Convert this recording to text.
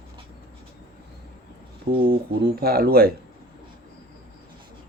ผู้ขุนผ้ารวย